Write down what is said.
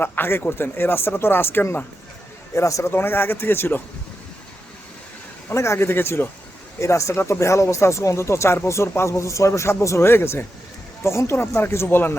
আগে করতেন। এই রাস্তাটা তো আর আজকের না, এই রাস্তাটা তো অনেক আগে থেকে ছিল, অনেক আগে থেকে ছিল। এই রাস্তাটা তো বেহাল অবস্থা আজকে অন্তত 4 বছর, 5 বছর, 6 বছর, 7 বছর হয়ে গেছে। তখন তো আপনারা কিছু বলেন না।